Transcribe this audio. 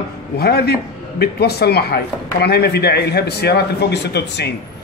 وهذه بتوصل مع هاي. طبعا هاي ما في داعي لها بالسيارات اللي فوق ال 96.